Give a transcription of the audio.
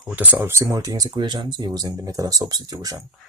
How to solve simultaneous equations using the method of substitution.